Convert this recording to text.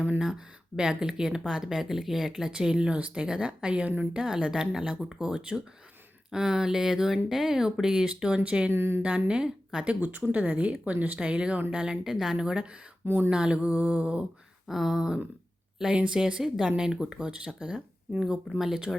ఏమన్నా బ్యాగులకి, ఏమైనా పాత బ్యాగులకి అట్లా చైన్లు వస్తాయి కదా, అవి ఏమైనా ఉంటే అలా దాన్ని అలా కుట్టుకోవచ్చు. లేదు అంటే ఇప్పుడు ఈ స్టోన్ చైన్ దాన్నే కాకపోతే గుచ్చుకుంటుంది అది, కొంచెం స్టైల్గా ఉండాలంటే దాన్ని కూడా 3-4 లైన్స్ వేసి దాన్ని అయినా కుట్టుకోవచ్చు చక్కగా. ఇప్పుడు మళ్ళీ చూడండి.